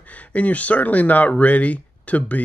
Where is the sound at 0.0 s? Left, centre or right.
Left.